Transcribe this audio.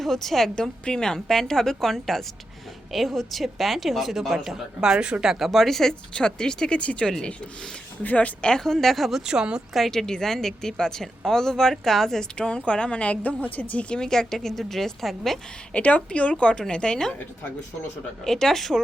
হচ্ছে একদম premium, pant হবে কন্ট্রাস্ট। এ হচ্ছে প্যান্ট, এ হচ্ছে দোপাট্টা। 1200 টাকা। বডি সাইজ 36 থেকে 46। ভিউয়ার্স, এখন দেখাবো চমৎকার একটা ডিজাইন, দেখতেই পাচ্ছেন অল ওভার কাজ, স্টোন করা, মানে একদম হচ্ছে ঝিকিমিকি একটা কিন্তু ড্রেস থাকবে। এটাও পিওর কটনে, তাই না? এটা থাকবে 1600 টাকা। এটা।